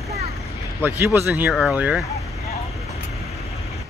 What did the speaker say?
Like, he wasn't here earlier.